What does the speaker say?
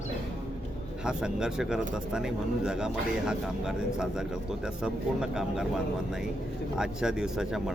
हा संघर्ष करत असताना म्हणून जगामध्ये हा कामगार दिन साजरा करतो. त्या संपूर्ण कामगार बांधवांनाही आजच्या दिवसाच्या.